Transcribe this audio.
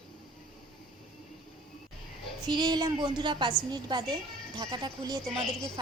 ফিরে এলাম বন্ধুরা 5 মিনিট বাদে। ঢাকাটা খুলিয়ে তোমাদেরকে।